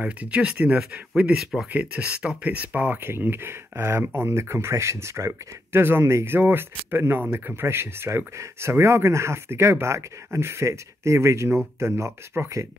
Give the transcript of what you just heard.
Motor just enough with this sprocket to stop it sparking on the compression stroke. Does on the exhaust, but not on the compression stroke. So we are going to have to go back and fit the original Dunlop sprocket.